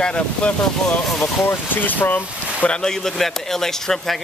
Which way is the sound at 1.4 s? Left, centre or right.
Left.